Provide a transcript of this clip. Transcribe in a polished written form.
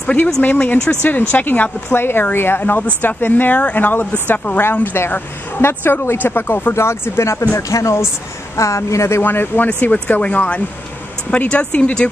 But he was mainly interested in checking out the play area and all the stuff in there and all of the stuff around there. And that's totally typical for dogs who've been up in their kennels. You know, they want to see what's going on. But he does seem to do